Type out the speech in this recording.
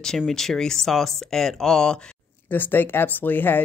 chimichurri sauce at all. The steak absolutely had